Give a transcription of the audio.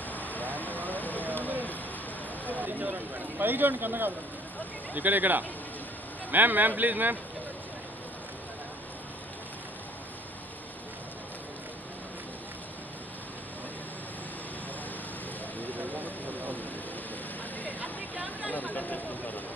పై చూడండి, కింద కాదు. ఇక్కడ ఇక్కడ ma'am, ma'am please ma'am.